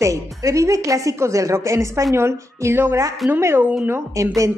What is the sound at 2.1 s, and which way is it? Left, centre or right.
Speech, right.